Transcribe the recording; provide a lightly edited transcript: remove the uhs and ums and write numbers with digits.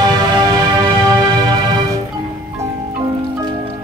(no speech)